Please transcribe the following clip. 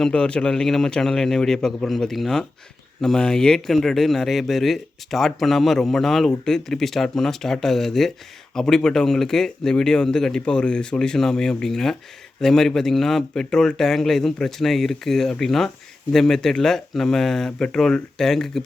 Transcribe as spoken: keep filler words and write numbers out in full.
Welcome to our channel. இன்றைக்கி நம்ம சேனலில் என்ன வீடியோ பார்க்க போகிறோம்னு பார்த்தீங்கன்னா, நம்ம எயிட் ஹண்ட்ரடு நிறைய பேர் ஸ்டார்ட் பண்ணாமல் ரொம்ப நாள் விட்டு திருப்பி ஸ்டார்ட் பண்ணால் ஸ்டார்ட் ஆகாது. அப்படிப்பட்டவங்களுக்கு இந்த வீடியோ வந்து கண்டிப்பாக ஒரு சொல்யூஷன் அமையும் அப்படிங்கிறேன். அதே மாதிரி பார்த்திங்கன்னா, பெட்ரோல் டேங்கில் எதுவும் பிரச்சனை இருக்குது அப்படின்னா இந்த மெத்தடில் நம்ம பெட்ரோல் டேங்குக்கு.